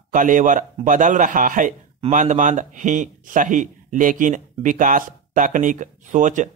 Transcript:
कलेवर बदल रहा है, मंद मंद ही सही, लेकिन विकास, तकनीक, सोच।